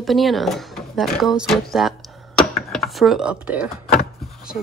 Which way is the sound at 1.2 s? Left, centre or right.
Centre.